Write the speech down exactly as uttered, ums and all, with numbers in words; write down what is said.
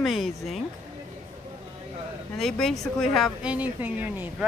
Amazing. And they basically have anything you need, right?